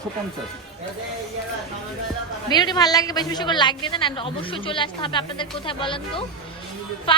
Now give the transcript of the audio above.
50। ভিডিওটি ভালো লাগলে বেশি বেশি করে লাইক দিয়ে দেন, এন্ড অবশ্যই চলে আসতে হবে আপনাদের কোথায় বলেন তো?